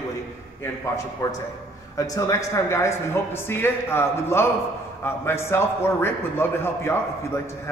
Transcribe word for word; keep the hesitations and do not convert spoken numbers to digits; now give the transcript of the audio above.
And Quattroporte. Until next time, guys, we hope to see you. Uh, we love, uh, myself or Rick would love to help you out if you'd like to have.